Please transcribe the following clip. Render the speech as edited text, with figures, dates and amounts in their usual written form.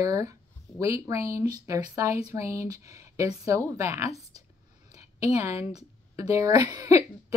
Their weight range, their size range is so vast, and their